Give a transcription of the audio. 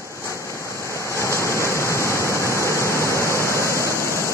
(no speech)